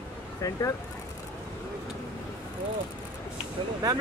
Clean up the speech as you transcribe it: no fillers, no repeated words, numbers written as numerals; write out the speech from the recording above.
Centre. Ma'am.